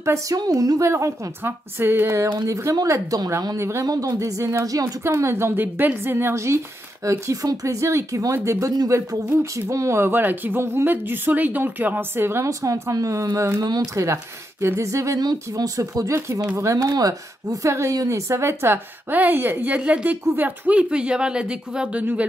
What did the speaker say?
Passion ou nouvelle rencontre. Hein. On est vraiment là-dedans, là. On est vraiment dans des énergies. En tout cas, on est dans des belles énergies qui font plaisir et qui vont être des bonnes nouvelles pour vous, qui vont, voilà, qui vont vous mettre du soleil dans le cœur. Hein. C'est vraiment ce qu'on est en train de me montrer là. Il y a des événements qui vont se produire, qui vont vraiment vous faire rayonner. Ça va être, ouais, il y a de la découverte. Oui, il peut y avoir de la découverte de nouvelles